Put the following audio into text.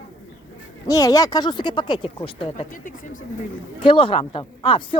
Ні, я кажу, скільки пакетик коштує так. Пакетик 70 гривень. Кілограм там. А, все.